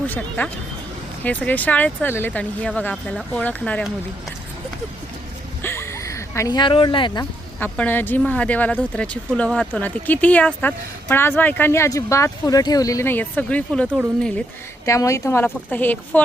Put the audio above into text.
शकता, हे सगळे शाळेत चाललेले आहेत आणि हे बघा आपल्याला ओळखणाऱ्या मुली. आणि ह्या रोडला आहे ना, आपण जी महादेवाला धोत्र्याची फुलं वाहतो ना, ते कितीही असतात, पण आज बायकांनी अजिबात फुलं ठेवलेली नाही आहेत, सगळी फुलं तोडून नेलीत. त्यामुळे इथं मला फक्त हे एक फळ.